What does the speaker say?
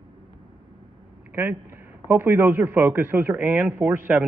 Okay, hopefully those are focused. Those are AN470.